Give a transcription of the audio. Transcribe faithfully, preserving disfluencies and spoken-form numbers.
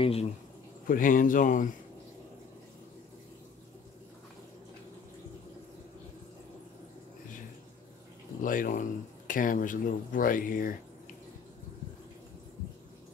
And put hands on. Light on camera's a little bright here.